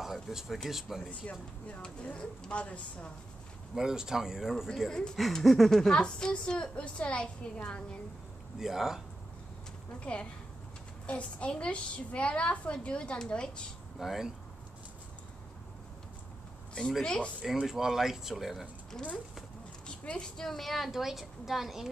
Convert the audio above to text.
Das vergisst man nicht. It's your mother's Mother's tongue, you never forget it. Hast du zu Österreich gegangen? Ja. Okay. Ist Englisch schwerer für du dann Deutsch? Nein. Englisch war leicht zu lernen. Sprichst du mehr Deutsch dann Englisch?